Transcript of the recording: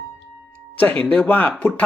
จะเห็นได้ว่าพุทธ